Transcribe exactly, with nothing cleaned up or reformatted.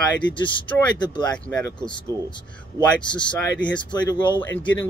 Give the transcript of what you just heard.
Destroyed the black medical schools. White society has played a role in getting